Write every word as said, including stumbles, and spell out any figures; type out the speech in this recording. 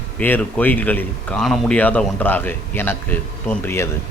வேறு கோயில்களில் காண முடியாத ஒன்றாக எனக்கு தோன்றியது.